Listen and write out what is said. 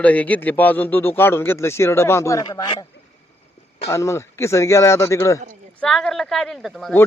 हे घेतली पाजून, दूध काढून घेतलं, शिरड बांधून. पोराचं भांडं. आणि मग किसन गेलाय आता तिकडं. सागरला काय दिलं तुम्हाला?